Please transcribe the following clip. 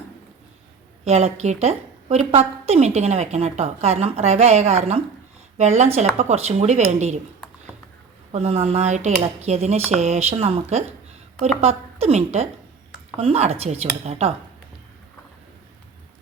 ഇളക്കിയിട്ട് ഒരു 10 മിനിറ്റ് ഇങ്ങനെ വെക്കണം കേട്ടോ. കാരണം റവ ആയ കാരണം വെള്ളം ചിലപ്പോൾ കുറച്ചും കൂടി വേണ്ടി വരും. ഒന്ന് നന്നായിട്ട് ഇളക്കിയതിന് ശേഷം നമുക്ക് ഒരു 10 മിനിറ്റ് ഒന്ന് അടച്ച് വെച്ച് കൊടുക്കാം കേട്ടോ.